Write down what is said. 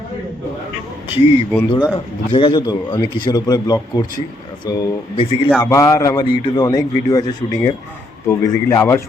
কি বন্ধুরা, বুঝে গেছো তো আমি কিসের উপরে ব্লগ করছি? তো বেসিক্যালি আবার আমার ইউটিউবে অনেক ভিডিও আছে শুটিংয়ের, তো বেসিক্যালি আবার।